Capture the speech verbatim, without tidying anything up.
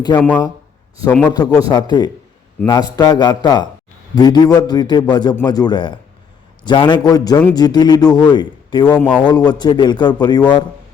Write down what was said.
સંખ્યામાં સમર્થકો સાથે નાચતા ગાતા વિધિવત રીતે ભાજપમાં જોડાયા. જાણે કોઈ જંગ જીતી લીધું હોય તેવા માહોલ વચ્ચે ડેલકર પરિવાર.